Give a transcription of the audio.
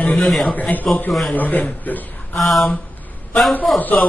An email. Okay. I spoke to her on an email. Okay, good. By referral, so.